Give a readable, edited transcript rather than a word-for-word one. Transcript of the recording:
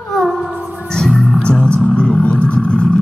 진짜 정글에 온 것 같은 기분이.